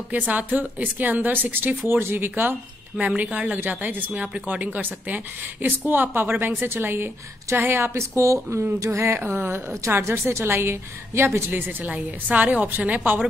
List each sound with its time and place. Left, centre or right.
0.1 s a woman's voice: right
2.9 s a woman's voice: right
3.5 s a woman's voice: right
8.0 s a woman's voice: right
9.2 s speech: right
9.8 s a woman's voice: right
11.5 s a woman's voice: right